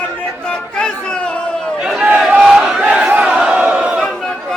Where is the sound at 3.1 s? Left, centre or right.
Centre.